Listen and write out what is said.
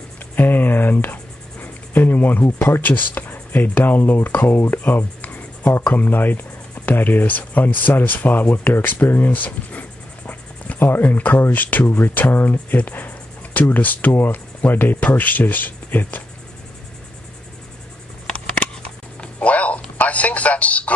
And anyone who purchased a download code of Arkham Knight that is unsatisfied with their experience are encouraged to return it to the store where they purchased it. Well, I think that's good.